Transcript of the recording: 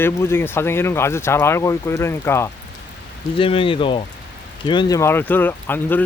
내부적인 사정 이런 거 아주 잘 알고 있고 이러니까 이재명이도 김현지 말을 안 들을.